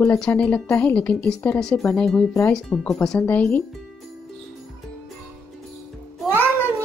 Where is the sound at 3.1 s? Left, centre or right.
Left.